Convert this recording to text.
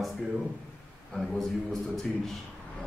Scale, and it was used to teach.